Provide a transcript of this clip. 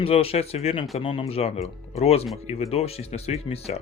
Залишається вірним канонам жанру, розмах і видовищність на своїх місцях.